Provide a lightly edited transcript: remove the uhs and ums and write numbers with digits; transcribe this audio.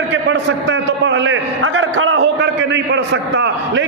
के पढ़ सकता है तो पढ़ ले, अगर खड़ा होकर के नहीं पढ़ सकता।